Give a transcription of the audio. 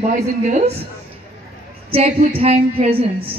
Boys and girls, Jaipur Time presents.